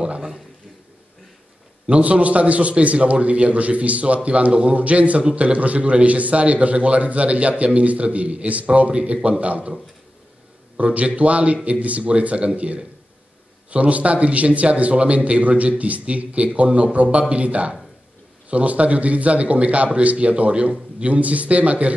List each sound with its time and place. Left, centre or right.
1.9 s a man's voice: right
10.8 s a man's voice: right